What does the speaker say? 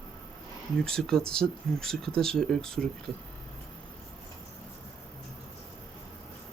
Yüksük ateş ve öksürüklü.